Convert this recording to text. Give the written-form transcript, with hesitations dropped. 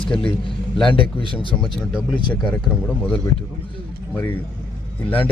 తీసుకెళ్ళి ల్యాండ్ ఎక్విజిషన్కి సంబంధించిన డబ్బులు ఇచ్చే కార్యక్రమం కూడా మొదలుపెట్టారు. మరి ఈ ల్యాండ్